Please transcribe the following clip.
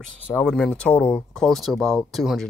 So that would have been a total close to about $200.